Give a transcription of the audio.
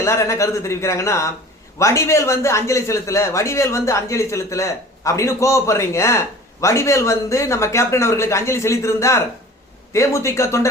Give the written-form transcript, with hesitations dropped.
எல்லாரும் என்ன கருத்து தெரிவிக்கிறாங்கன்னா, வடிவேல் வந்து அஞ்சலி செலுத்தல, வடிவேல் வந்து அஞ்சலி செலுத்தல அப்படின்னு கோவப்படுறீங்க. வடிவேல் வந்து நம்ம கேப்டன் அவர்களுக்கு அஞ்சலி செலுத்தியிருந்தார். தேமுதிக தொண்டர்.